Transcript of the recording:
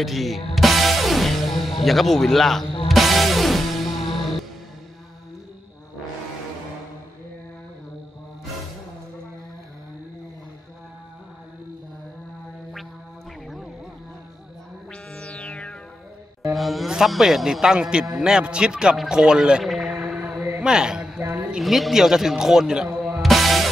ที อย่างกับพูลวิลล่า sub bass นี่ตั้งติดแนบชิดกับโคนเลย แม่ อีกนิดเดียวจะถึงโคนอยู่แล้ว